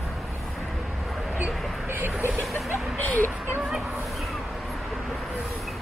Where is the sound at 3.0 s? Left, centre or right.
Left.